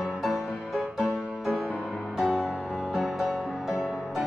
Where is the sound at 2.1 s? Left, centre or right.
Centre.